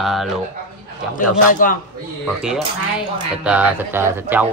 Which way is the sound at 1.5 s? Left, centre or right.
Left.